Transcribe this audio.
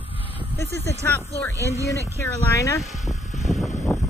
This is the top floor end unit Carolina.